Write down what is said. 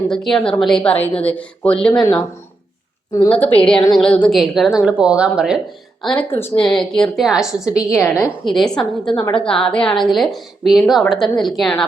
എന്തൊക്കെയാണ് നിർമ്മല ഈ പറയുന്നത്? കൊല്ലുമെന്നോ? നിങ്ങൾക്ക് പേടിയാണ്, നിങ്ങളിതൊന്നും കേൾക്കണം, നിങ്ങൾ പോകാൻ പറയും. അങ്ങനെ കീർത്തി ആശ്വസിപ്പിക്കുകയാണ്. ഇതേ സമയത്ത് നമ്മുടെ ഗാഥയാണെങ്കിൽ വീണ്ടും അവിടെ തന്നെ നിൽക്കുകയാണ്.